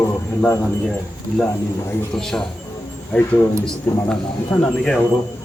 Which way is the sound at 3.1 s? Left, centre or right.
Left.